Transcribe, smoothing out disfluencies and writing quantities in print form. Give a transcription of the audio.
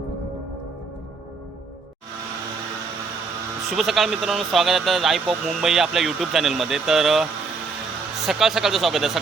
शुभ सकाळ मित्रांनो, स्वागत आहे लाईफ ऑफ मुंबई आपल्या यूट्यूब चॅनलमध्ये. तर सकाळ सकाळचं स्वागत आहे.